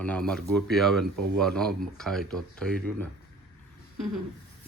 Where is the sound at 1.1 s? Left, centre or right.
Right.